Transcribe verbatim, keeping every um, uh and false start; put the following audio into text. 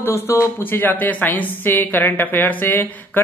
दोस्तों पूछे जाते हैं साइंस से, करंट अफेयर से।